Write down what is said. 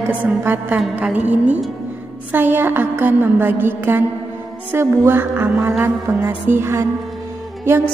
Kesempatan kali ini saya akan membagikan sebuah amalan pengasihan yang